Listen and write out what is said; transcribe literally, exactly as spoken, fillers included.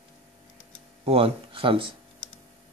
واحد خمسة.